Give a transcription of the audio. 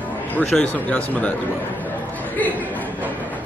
So we're going to show you guys some of that as well.